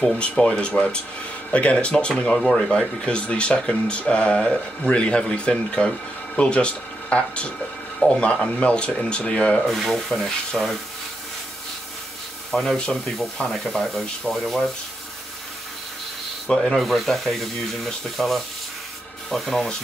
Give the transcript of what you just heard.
Form spiders' webs. Again, it's not something I worry about because the second really heavily thinned coat will just act on that and melt it into the overall finish. So I know some people panic about those spider webs, but in over a decade of using Mr. Colour, I can honestly